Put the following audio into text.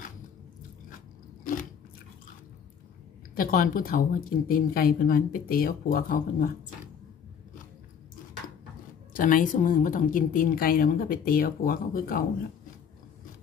แต่ก่อนผู้เฒ่าว่ากินตีนไก่เพิ่นว่าไปเตะเอาผัวเขาเพิ่นว่า สมัยซุมื้อบ่ต้องกินตีนไก่แล้วมันก็ไปเตะเอาผัวเขาคือเก่าแล้ว